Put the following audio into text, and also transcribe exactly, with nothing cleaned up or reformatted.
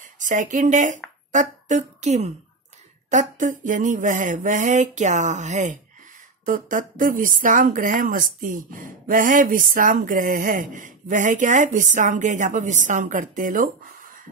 Second है तत् किम, तत् यानी वह, वह क्या है? तो तत् विश्राम गृह अस्ति, वह विश्राम गृह है। वह क्या है? विश्राम गृह, जहाँ पर विश्राम करते हैं लोग।